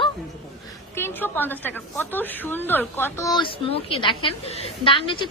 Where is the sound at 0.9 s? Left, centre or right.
Centre.